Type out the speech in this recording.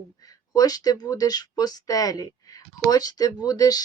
Хоч ти будеш в постелі, хоч ти будеш.